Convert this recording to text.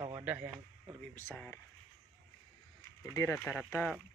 Wadah yang lebih besar. Jadi rata-rata